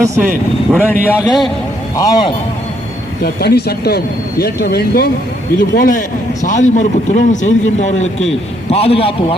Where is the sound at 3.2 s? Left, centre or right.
Left.